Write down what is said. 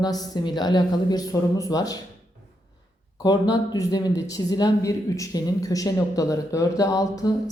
Sistemi ile alakalı bir sorumuz var. Koordinat düzleminde çizilen bir üçgenin köşe noktaları 4'e 6,